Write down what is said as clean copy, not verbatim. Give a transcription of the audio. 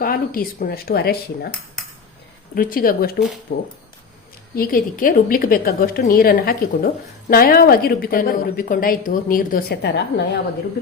1/4 tea ಸ್ಪೂನಷ್ಟು ಅರಶಿನ, ರುಚಿಗಾಗುವಷ್ಟು ಉಪ್ಪು. ಈಗ ಇದಕ್ಕೆ ರುಬ್ಲಿಕ್ಕೆ ಬೇಕಾಗುವಷ್ಟು ನೀರನ್ನು ಹಾಕಿಕೊಂಡು ನಯವಾಗಿ ರುಬ್ಬಿಕೊಂಡಾಯಿತು. ನೀರು ದೋಸೆ ಥರ ನಯವಾಗಿ.